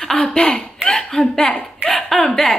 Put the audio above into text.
I'm back, I'm back, I'm back.